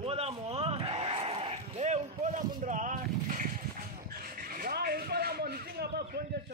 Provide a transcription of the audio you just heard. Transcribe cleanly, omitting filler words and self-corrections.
పోదాము, పోదాముండ్రా, రా వెళ్ళిపోదాము. నిజంగా ఫోన్ చేసి.